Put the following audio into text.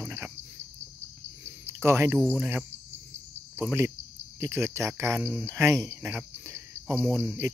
นะครับ ก็ให้ดูนะครับ ผลผลิตที่เกิดจากการให้นะครับ ฮอร์โมน